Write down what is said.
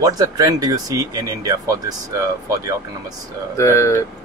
What's the trend do you see in India for this, for the autonomous? The